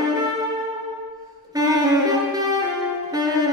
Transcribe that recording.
(no speech)